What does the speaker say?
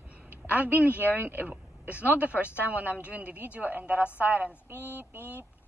I've been hearing, it's not the first time when I'm doing the video and there are sirens, beep, beep.